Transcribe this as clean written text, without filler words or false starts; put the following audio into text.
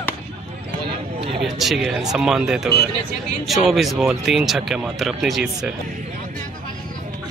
ये भी अच्छी गेंद, सम्मान देते हुए। 24 बॉल 3 छक्के मात्र अपनी जीत से।